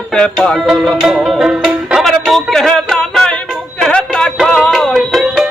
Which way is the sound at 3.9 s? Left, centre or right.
Centre.